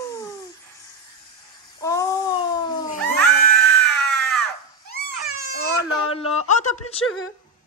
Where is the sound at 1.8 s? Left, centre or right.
Centre.